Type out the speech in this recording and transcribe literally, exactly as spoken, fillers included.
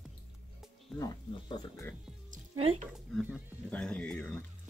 No, that's perfect, baby. Really? Mm-hmm. If anything, you even.